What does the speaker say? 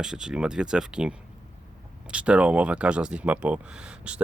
Czyli ma dwie cewki 4-ohmowe, każda z nich ma po 4.